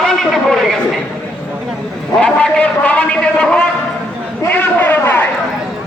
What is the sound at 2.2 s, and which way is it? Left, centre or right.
A man's voice, centre.